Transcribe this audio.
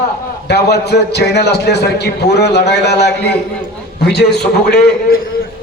डावाचं channel असल्यासारखी पोरं लढायला लागली. विजय सुबुगडे.